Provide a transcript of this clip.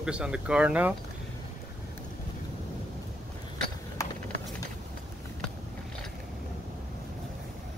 Focus on the car now.